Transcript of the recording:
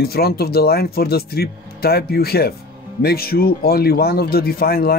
In front of the line for the strip type you have. Make sure only one of the defined lines.